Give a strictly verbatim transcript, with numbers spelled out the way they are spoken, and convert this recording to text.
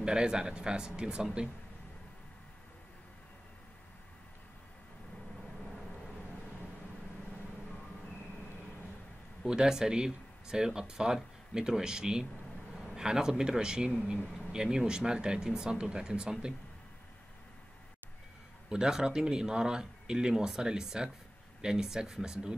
برايز على ارتفاع ستين سنتي. وده سرير سرير أطفال متر وعشرين، هناخد متر وعشرين من يمين وشمال تلاتين سنتي وتلاتين سنتي. وده خراطيم الإنارة اللي موصلة للسقف لأن السقف مسدود.